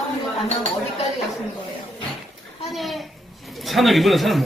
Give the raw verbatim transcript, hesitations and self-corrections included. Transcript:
가면 어디까지 가시는 거예요? 산에 산을 이번에 산을.